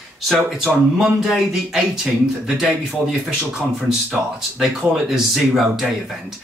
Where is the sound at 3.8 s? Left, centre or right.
Centre.